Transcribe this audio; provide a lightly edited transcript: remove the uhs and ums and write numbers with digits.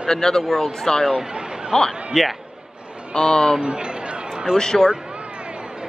Another world style haunt. Yeah. It was short.